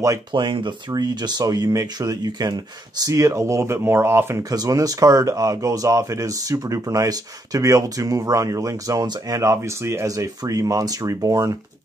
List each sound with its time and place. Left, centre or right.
0.3 s speech: right
0.9 s speech: right
4.4 s speech: right